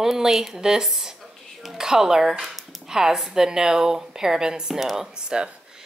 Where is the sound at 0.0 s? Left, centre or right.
Centre.